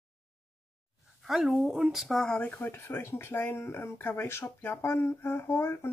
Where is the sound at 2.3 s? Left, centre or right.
Left.